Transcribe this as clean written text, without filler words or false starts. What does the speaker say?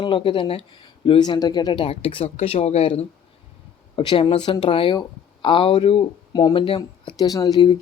ഒക്കെ തന്നെ Luis എൻറിക്കയുടെ tactics ഒക്കെ ഷോക്കായിരുന്നു. പക്ഷേ എമർസൺ ട്രയോ ആ ഒരു മൊമെൻറ്റം അത്യാവശ്യം നല്ല രീതിക്ക്.